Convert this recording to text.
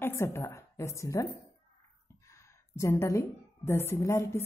Etc. Yes, children. Generally, the similarities.